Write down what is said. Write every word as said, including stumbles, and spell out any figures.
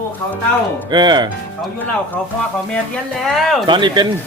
เขาเต้า เออ เขาอยู่เล่าเขาพ่อเขาแม่เพี้ยนแล้ว ตอนนี้เป็น